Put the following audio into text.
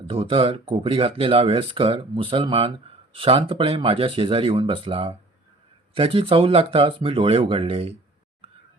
धोतर कोपरी घातलेला वयस्कर मुसलमान शांतपणे माझ्या शेजारी येऊन बसला. त्याची चाहूल लागताच मी डोळे उघडले.